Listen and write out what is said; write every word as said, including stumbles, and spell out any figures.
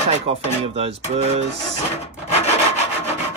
Take off any of those burrs.